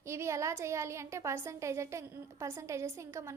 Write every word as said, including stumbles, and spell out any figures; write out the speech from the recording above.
ఇవి ఎలా చేయాలి అంటే పర్సంటేజ్ అంటే పర్సంటేజెస్ ఇంకా మనకి.